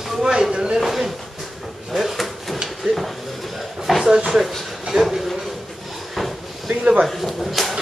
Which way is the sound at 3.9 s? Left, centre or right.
Centre.